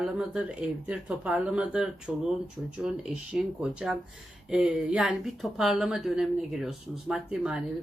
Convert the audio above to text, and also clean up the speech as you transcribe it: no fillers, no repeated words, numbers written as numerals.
Toparlamadır, evdir, toparlamadır, çoluğun, çocuğun, eşin, kocan, yani bir toparlama dönemine giriyorsunuz. Maddi manevi.